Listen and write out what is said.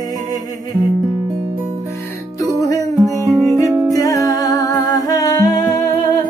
तू है मेरे प्यार।